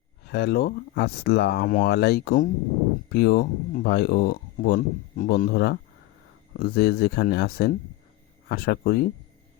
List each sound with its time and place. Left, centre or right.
0.3 s speech: left